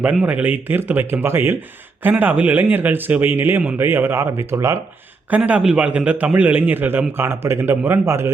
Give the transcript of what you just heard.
வன்முறைகளை தீர்த்து வைக்கும் வகையில் கனடாவில் இளைஞர்கள் சேவை நிலையம் ஒன்றை அவர் ஆரம்பித்துள்ளார். கனடாவில் வாழ்கின்ற தமிழ் இளைஞர்களிடம் காணப்படுகின்ற முரண்பாடுகளை